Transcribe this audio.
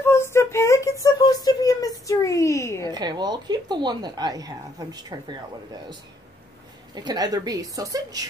Supposed to pick? It's supposed to be a mystery. Okay, well, I'll keep the one that I have. I'm just trying to figure out what it is. It can either be sausage.